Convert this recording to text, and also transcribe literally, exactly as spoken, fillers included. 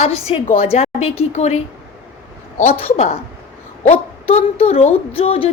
সে গজাবে কি করে? অথবা অত্যন্ত রৌদ্র।